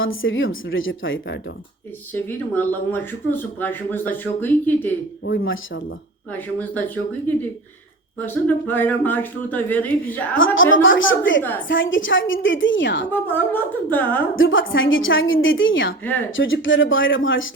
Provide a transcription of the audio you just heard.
Seviyor musun Recep Tayyip Erdoğan? Seviyorum, Allah'ıma şükür olsun. Başımızda çok iyi gidiyor. Oy maşallah. Başımızda çok iyi gidiyor. Baksana bayram harçlığı da veriyor bize ama ben Ha, ama bak şimdi almadım da. sen geçen gün dedin ya. Ama almadım da. Dur bak sen geçen gün dedin ya. He. Çocuklara bayram harçlığı.